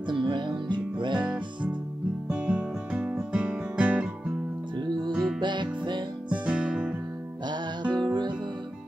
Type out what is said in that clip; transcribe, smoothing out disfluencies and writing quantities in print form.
Them round your breast. Through the back fence, by the river.